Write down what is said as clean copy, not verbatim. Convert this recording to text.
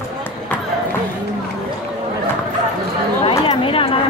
Vaya, mira, nada.